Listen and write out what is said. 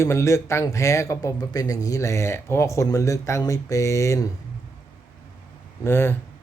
มันเลือกตั้งแพ้ก็เป็นอย่างนี้แหละ เพราะว่าคนมันเลือกตั้งไม่เป็น นะ